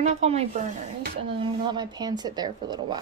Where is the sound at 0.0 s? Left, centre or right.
Right.